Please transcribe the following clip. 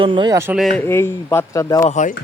জন্যই আসলে এই বাঁধটা দেওয়া হয়।